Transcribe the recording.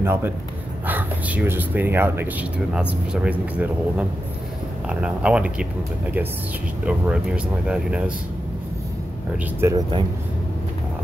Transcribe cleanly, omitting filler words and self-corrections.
Help it. She was just cleaning out, and I guess she threw them out for some reason because they had a hole in them. I don't know. I wanted to keep them, but I guess she overrode me or something like that. Who knows? Or just did her thing.